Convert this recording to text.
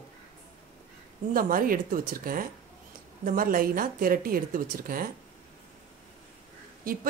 இந்த மாதிரி எடுத்து வச்சுருக்கேன். இந்த மாதிரி லைனாக திரட்டி எடுத்து வச்சுருக்கேன். இப்போ